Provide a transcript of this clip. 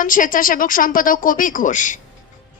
স্বেচ্ছাসেবক সম্পাদক কবি ঘোষ।